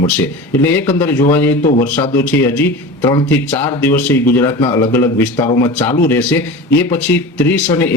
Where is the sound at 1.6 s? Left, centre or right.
Left.